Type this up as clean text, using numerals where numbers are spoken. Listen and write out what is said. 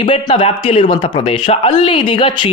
ಟಿಬೆಟ್ನ ವ್ಯಾಪ್ತಿಯಲ್ಲಿರುವಂತಹ ಪ್ರದೇಶ. ಅಲ್ಲಿ ಇದೀಗ ಚೀನಾ.